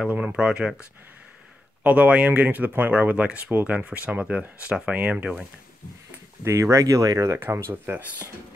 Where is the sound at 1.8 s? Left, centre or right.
Right.